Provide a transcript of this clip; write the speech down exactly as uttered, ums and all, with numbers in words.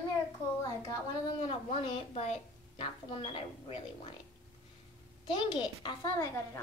Miracle. I got one of them that I wanted, but not the one that I really wanted. Dang it, I thought I got it.